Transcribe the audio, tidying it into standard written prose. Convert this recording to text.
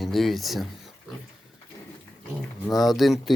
Дивіться. На один.